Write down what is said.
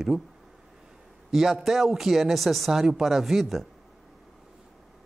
E até o que é necessário para a vida.